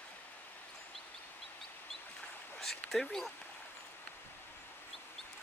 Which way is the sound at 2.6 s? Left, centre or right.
Centre.